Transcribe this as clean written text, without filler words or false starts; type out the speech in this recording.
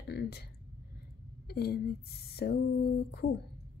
And it's so cool.